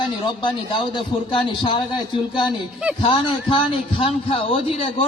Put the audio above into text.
রব্বানি দাউদে ফুরকানি সারগায় চুলকানি খানে খানি খান খা ওজিরে।